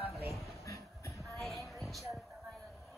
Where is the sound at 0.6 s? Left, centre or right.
Left.